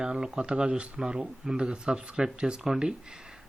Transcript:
Channel కొత్తగా చూస్తున్నారు, ముందుగా సబ్స్క్రైబ్ చేసుకోండి.